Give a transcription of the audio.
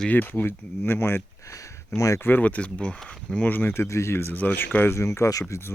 Сергій немає як вирватися, бо не можу знайти дві гільзи. Зараз чекаю дзвінка, щоб.